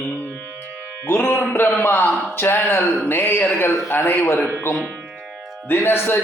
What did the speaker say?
குருர் Brahma channel நேயர்கள் அனைவருக்கும் தினச.